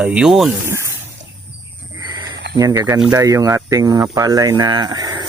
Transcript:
Ayun. Yan, gaganda yung ating mga palay na.